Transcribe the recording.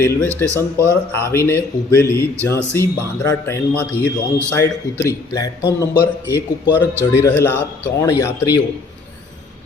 Railway station પર આવીને ઊભેલી ઝાંસી બાંદ્રા ટ્રેનમાંથી રોંગ સાઈડ ઉતરી પ્લેટફોર્મ નંબર 1 ઉપર ચઢી રહેલા ત્રણ યાત્રીઓ.